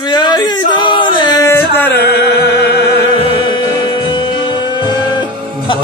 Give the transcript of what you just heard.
Tatters.